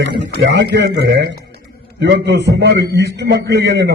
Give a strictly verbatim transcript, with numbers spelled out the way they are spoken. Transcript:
ಯಾಕೆ ಅಂದ್ರೆ ಇವತ್ತು ಸುಮಾರು ಇಷ್ಟು ಮಕ್ಕಳಿಗೆ.